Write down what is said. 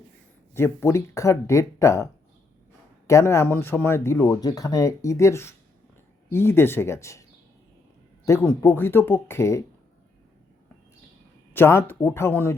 যে পরীক্ষার ডেটটা কেন এমন সময় দিল যেখানে ঈদ এসে গেছে। দেখুন, প্রকৃতপক্ষে চাঁদ ওঠা অনুযায়ী।